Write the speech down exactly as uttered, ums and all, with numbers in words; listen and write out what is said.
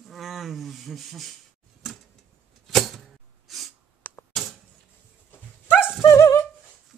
Mm.